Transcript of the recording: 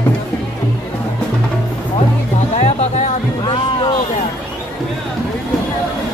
और ये भगाया भगाया, अभी उधर स्लो हो गया।